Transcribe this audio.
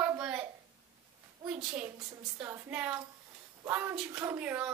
But we changed some stuff. Now, why don't you come here on?